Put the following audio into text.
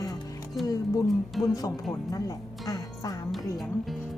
คือบุญส่งผลนั่นแหละ สามเหรียญ